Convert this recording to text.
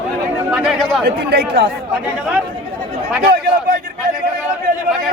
এই তিনটাই ক্লাস।